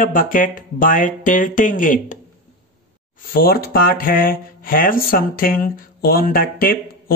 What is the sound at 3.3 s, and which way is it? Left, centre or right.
Speech, left.